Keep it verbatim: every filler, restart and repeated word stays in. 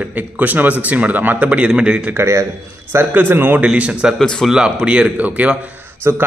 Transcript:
Question number sixteen மட்டும் தான், மற்றபடி எதுவுமே டெலிட்டட் கிடையாது. Circles no deletion, circles ஃபுல்லாக அப்படியே இருக்குது. ஓகேவா? ஸோ.